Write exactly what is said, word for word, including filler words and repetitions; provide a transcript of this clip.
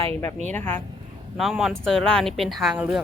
แบบนี้นะคะ น้องมอนสเตอร่านี่เป็นทางเลือก